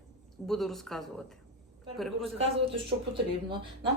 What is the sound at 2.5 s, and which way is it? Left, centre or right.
Speech, centre.